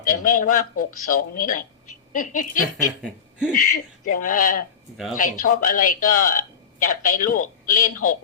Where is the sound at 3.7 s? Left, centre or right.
Left.